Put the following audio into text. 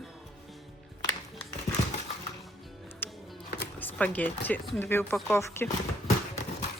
Спагетті, дві упаковки.